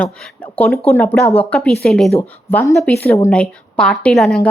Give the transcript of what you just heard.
కొనుక్కున్నప్పుడు ఆ ఒక్క పీసే లేదు, 100 పీసులు ఉన్నాయి. పార్టీలు అనంగా.